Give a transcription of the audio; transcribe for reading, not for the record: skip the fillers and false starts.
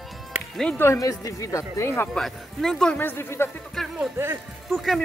Nem 2 meses de vida tem, rapaz. Nem 2 meses de vida tem, tu quer me morder. Tu quer me